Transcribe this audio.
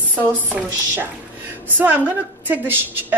So sharp. So I'm gonna take the